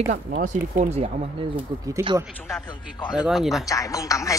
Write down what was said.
Thích lắm, nó silicone dẻo mà nên dùng cực kỳ thích luôn. Thì chúng ta thường kỳ cọ Đây các anh nhìn này. Trải bông tắm hay.